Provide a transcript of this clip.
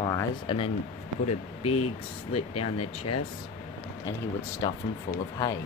Eyes and then put a big slit down their chest, and he would stuff them full of hay.